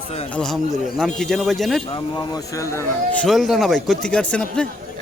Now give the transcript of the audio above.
আলহামদুলিল্লাহ। নাম কি যেন ভাই জানেন? নাম মোহাম্মদ সোহেল রানা। সোহেল রানা ভাই, কোথেকে আসছেন আপনি?